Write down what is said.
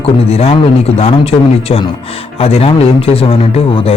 కొన్ని దినాలు నీకు దానం చేయమని ఇచ్చాను. ఆ దినాలు ఏం చేసావనంటే, ఓ.